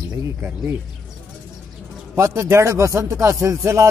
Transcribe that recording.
जिंदगी कर ली। पतझड़ बसंत का सिलसिला।